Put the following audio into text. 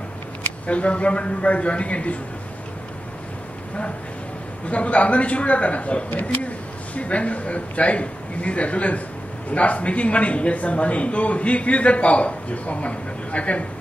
Self employment by joining anti social, है ना? उसका खुद आमदनी शुरू हो जाता है ना। When a child in his adolescence starts making money, He gets some money. So he feels that power of money. I can.